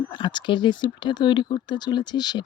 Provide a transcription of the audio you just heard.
আজকের রেসিপিটা তৈরি করতে চলেছি সেটা।